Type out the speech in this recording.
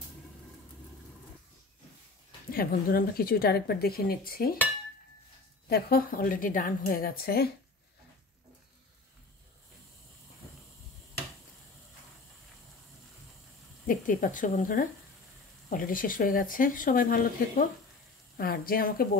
হ্যাঁ বন্ধুরা, আমরা খিচুড়িটা আরেকবার দেখে নিচ্ছি। দেখো অলরেডি ডান হয়ে গেছে। দেখতেই পাচ্ছ বন্ধুরা, অলরেডি শেষ হয়ে গেছে। সবাই ভালো থেকো। আর যে আমাকে